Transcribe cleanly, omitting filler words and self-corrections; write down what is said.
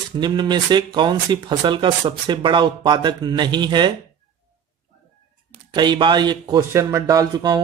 निम्न में से कौन सी फसल का सबसे बड़ा उत्पादक नहीं है? कई बार ये क्वेश्चन मैं डाल चुका हूं।